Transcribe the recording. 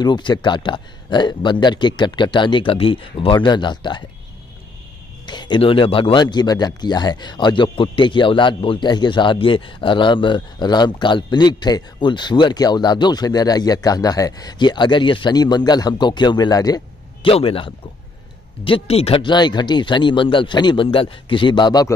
रूप से काटा है। बंदर के कटकटाने का भी वर्णन आता है। इन्होंने भगवान की मदद किया है। और जो कुत्ते की औलाद बोलते हैं कि साहब ये राम राम काल्पनिक थे, उन सुअर के औलादों से मेरा यह कहना है कि अगर ये शनि मंगल हमको क्यों मिला रे, क्यों मिला हमको? जितनी घटनाएं घटी शनि मंगल शनि मंगल, किसी बाबा को।